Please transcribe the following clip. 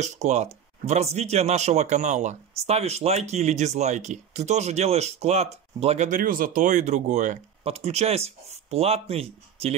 Вклад в развитие нашего канала. Ставишь лайки или дизлайки. Ты тоже делаешь вклад. Благодарю за то и другое. Подключаясь в платный.